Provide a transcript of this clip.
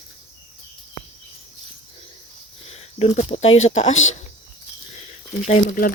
Doon pa po tayo sa taas. Doon tayo maglagay.